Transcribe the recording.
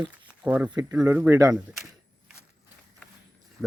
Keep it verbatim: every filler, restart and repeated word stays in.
Square ഫീറ്റുള്ളൊരു വീടാണിത്.